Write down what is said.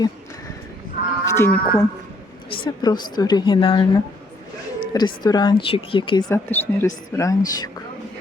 В тіньку. Все просто оригінально. Ресторанчик, який затишний ресторанчик.